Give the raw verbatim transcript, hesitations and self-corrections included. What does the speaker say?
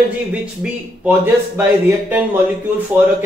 Energy which be possessed by reactant molecule for a